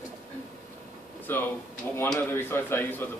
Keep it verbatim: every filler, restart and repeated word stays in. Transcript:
So one of the resources I used was a